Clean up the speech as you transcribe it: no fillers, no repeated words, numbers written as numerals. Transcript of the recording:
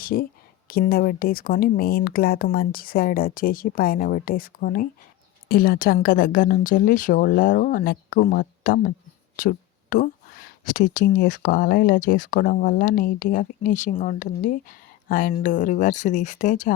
కింద పెట్టేసుకొని main cloth మంచి సైడ్ వచ్చేసి పైన పెట్టేసుకొని ఇలా చంక దగ్గర నుంచి వెళ్ళి షోల్డరు, నెక్ మొత్తం చుట్టూ స్టిచ్చింగ్ చేసుకోవాలి. ఇలా చేసుకోవడం వల్ల నీట్గా ఫినిషింగ్ ఉంటుంది. అండ్ రివర్స్ తీస్తే.